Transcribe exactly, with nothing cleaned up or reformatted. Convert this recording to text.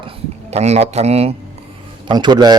ทั้งน็อตทั้ง ทั้งชุดเลย